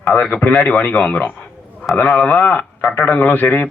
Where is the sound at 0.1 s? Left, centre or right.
Centre.